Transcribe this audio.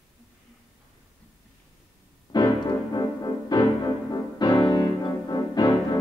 (no speech)